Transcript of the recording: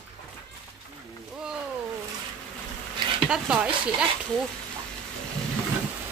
Ta tỏi chỉ đắt thú.